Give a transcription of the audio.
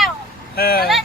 เออ